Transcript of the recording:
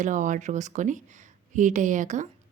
Water పోసుకొని heat అయ్యాక.